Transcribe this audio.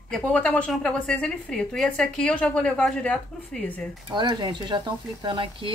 Depois eu vou estar mostrando pra vocês ele frito. E esse aqui eu já vou levar direto pro freezer. Olha, gente, já estão fritando aqui.